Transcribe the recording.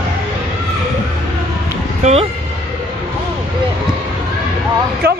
Come on. Come